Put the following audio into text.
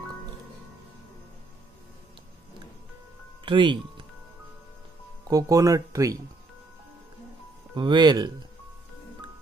Tree, coconut tree. Well.